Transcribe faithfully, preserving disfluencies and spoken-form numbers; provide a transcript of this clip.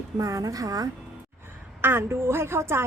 มานะคะ อ่านดูให้เข้าใจ